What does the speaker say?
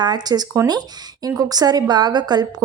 Add చేసుకొని ఇంకొకసారి బాగా కలుపుకో.